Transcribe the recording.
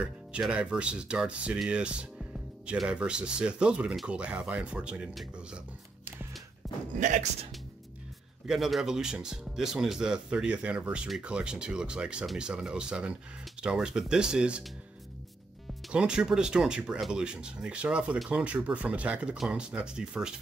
Jedi versus Darth Sidious, Jedi versus Sith. Those would have been cool to have. I unfortunately didn't pick those up. Next, we got another Evolutions. This one is the 30th anniversary collection too, looks like 77 to 07 Star Wars. But this is Clone Trooper to Stormtrooper Evolutions. And they start off with a Clone Trooper from Attack of the Clones. That's the first